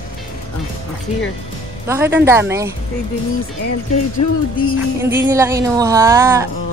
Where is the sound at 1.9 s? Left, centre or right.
Centre.